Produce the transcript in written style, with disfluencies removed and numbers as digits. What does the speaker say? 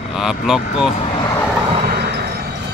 Vlog ko.